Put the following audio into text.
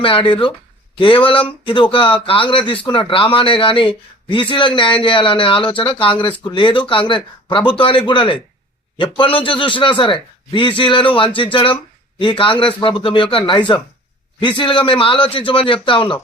ఆడిర్రు. కేవలం ఇది ఒక కాంగ్రెస్ తీసుకున్న డ్రామానే కానీ బీసీలకు న్యాయం చేయాలనే ఆలోచన కాంగ్రెస్కు లేదు, కాంగ్రెస్ ప్రభుత్వానికి కూడా లేదు. ఎప్పటి నుంచి చూసినా సరే బీసీలను వంచడం ఈ కాంగ్రెస్ ప్రభుత్వం యొక్క నైజం. బీసీలుగా మేము ఆలోచించమని చెప్తా ఉన్నాం.